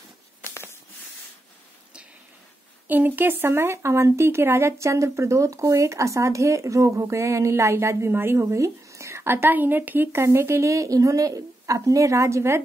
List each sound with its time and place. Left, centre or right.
2.9 s speech: right